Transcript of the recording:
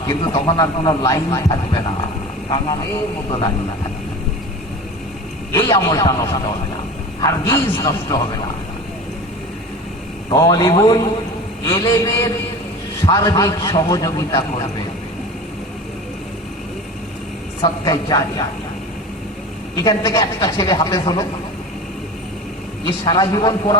কিন্তু তখন আর কোনো লাইন থাকবে না, কাঙালের মতো দাঁড়িয়ে থাকবে। এই আমলটা নষ্ট হবে না, হারগিজ নষ্ট হবে না। তলিবুল এলেমের সার্বিক সহযোগিতা করবে, সদকায়ে জারিয়া। এখান থেকে একটা ছেলে হাফেজ হলো, এ সারা জীবন কোরআন।